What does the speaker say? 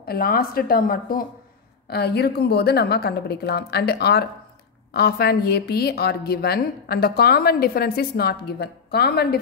Last term மட்டும் இருக்கும்போது நம்ம கண்டுபிடிக்கலாம். And R of an AP are given and the common difference is not given. Common.